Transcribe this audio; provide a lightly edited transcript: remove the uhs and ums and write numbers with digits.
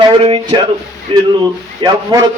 గౌరవించారు. వీళ్ళు ఎవ్వరు.